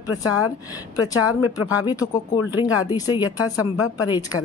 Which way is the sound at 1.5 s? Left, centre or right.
Centre.